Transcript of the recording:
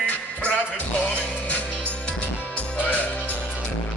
Prawy koń.